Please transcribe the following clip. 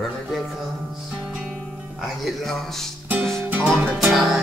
Bernadette comes, I get lost on the time.